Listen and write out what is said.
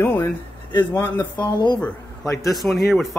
Doing is wanting to fall over. Like this one here with